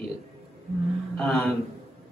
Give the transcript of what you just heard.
Wow.